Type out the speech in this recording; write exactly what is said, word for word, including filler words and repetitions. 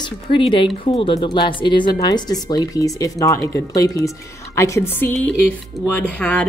Pretty dang cool nonetheless. It is a nice display piece, if not a good play piece. I can see if one had